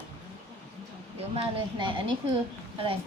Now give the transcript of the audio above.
เดี๋ยวมาเลยไหน อันนี้คืออะไร